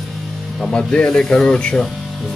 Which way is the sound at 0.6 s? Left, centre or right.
Centre.